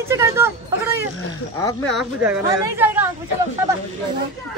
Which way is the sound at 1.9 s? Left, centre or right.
Centre.